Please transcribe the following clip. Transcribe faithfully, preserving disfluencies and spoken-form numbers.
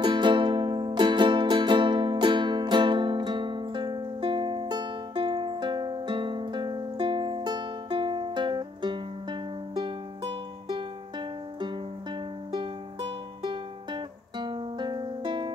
(no speech)